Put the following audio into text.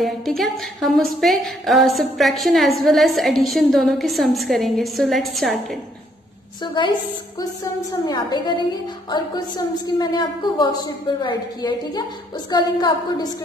हैं, ठीक है। हम उस पर subtraction as well as addition दोनों के सम्स करेंगे। So let's start it. So guys, कुछ सम्स हम यहाँ पे करेंगे और कुछ सम्स की मैंने आपको वर्कशीट प्रोवाइड की है, ठीक है। उसका लिंक आपको डिस्क्रिप्शन।